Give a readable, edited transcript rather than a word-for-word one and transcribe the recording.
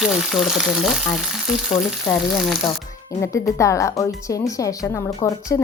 ഒഴിച്ചു കൊടുത്തിട്ടുണ്ട്. അടിപൊളി കറിയാണ് കേട്ടോ. എന്നിട്ട് ഇത് ഒഴിച്ചതിന് ശേഷം നമ്മൾ കുറച്ച്